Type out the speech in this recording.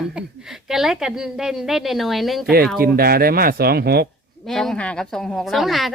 ก็เลยกันได้หน่อยๆนึงก็ เจ๊ เอา กินดาได้มา26 แม่น 25กับ26 แล้ว 25